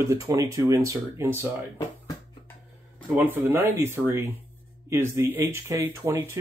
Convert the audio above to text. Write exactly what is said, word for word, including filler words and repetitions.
With the twenty-two insert inside. The one for the ninety-three is the H K twenty-two.